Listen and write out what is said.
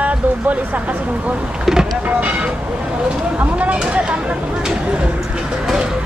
Double, isa ka single. Amo na lang sila, tama na to.